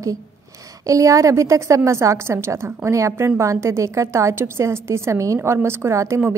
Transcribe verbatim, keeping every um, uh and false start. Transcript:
इलियार अभी तक सब मजाक समझा था। उन्हें एप्रन बांधते देखकर ताज्जुब से हंसती समीन और मुस्कुराते मुबीन।